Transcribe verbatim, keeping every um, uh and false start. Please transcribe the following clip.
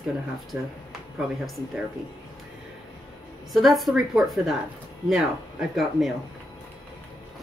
Gonna have to probably have some therapy. So that's the report for that. Now, I've got mail.